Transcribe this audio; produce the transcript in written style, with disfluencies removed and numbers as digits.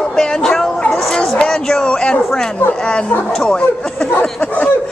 Banjo. This is Banjo and friend and toy.